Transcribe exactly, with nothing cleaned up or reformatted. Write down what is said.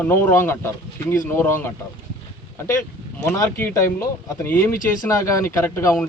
No wrong అంటారు, king is no wrong అంటారు. అంటే మొనార్కీ టైంలో అతను ఏమి చేసినా కానీ కరెక్ట్గా.